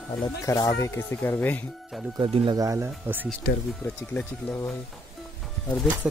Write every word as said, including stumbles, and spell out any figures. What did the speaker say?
हालत खराब है, कैसे करबे। चालू कर दिन लगा ला और सिस्टर भी पूरा चिकला चिकला हुआ है। और देख।